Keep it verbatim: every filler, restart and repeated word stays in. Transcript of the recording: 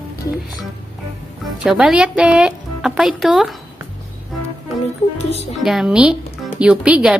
Coba lihat deh, apa itu? Gummy cookies ya. Gummy Yupi.